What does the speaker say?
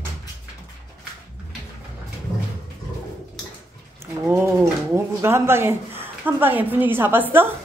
오, 오구가 한 방에 분위기 잡았어?